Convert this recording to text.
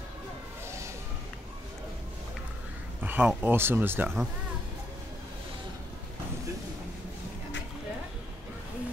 How awesome is that, huh?